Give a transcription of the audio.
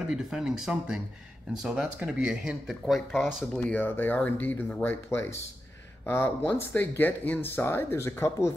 To be defending something, and so that's going to be a hint that quite possibly they are indeed in the right place. Once they get inside, there's a couple of